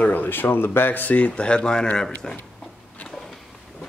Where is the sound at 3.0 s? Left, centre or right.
Centre.